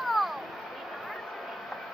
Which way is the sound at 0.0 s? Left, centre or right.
Centre.